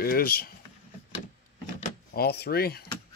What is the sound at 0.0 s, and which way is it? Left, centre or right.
Speech, left.